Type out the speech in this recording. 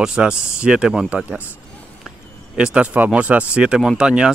Famosas siete montañas. Estas famosas siete montañas.